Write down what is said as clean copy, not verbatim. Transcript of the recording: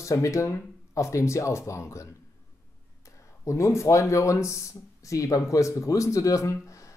Vermitteln, auf dem Sie aufbauen können. Und nun freuen wir uns, Sie beim Kurs begrüßen zu dürfen.